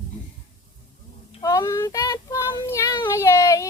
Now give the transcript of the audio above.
Phom tet phom yang ye.